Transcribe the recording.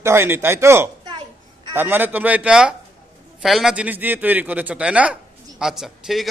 হয়নি, তাই তো? তার মানে তোমরা এটা ফেলনা জিনিস দিয়ে তৈরি করেছো, তাই না? আচ্ছা, ঠিক।